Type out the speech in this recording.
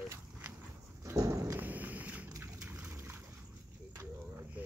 Good girl right there.